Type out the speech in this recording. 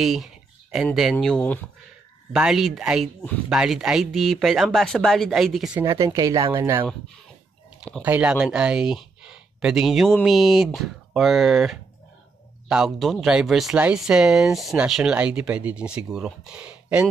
And then yung valid ID. Pwede, ang sa valid ID kasi natin kailangan ay pwedeng UMID or tawag doon, driver's license, national ID, pwede din siguro. And